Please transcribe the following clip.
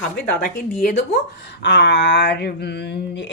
খাবে, দাদাকে দিয়ে দেবো। আর।